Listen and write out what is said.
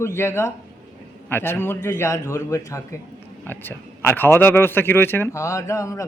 জায়গা, তার মধ্যে যা ধরবে থাকে। আচ্ছা, আর খাওয়া দাওয়ার ব্যবস্থা কী রয়েছে এখানে? খাওয়া দাওয়া আমরা।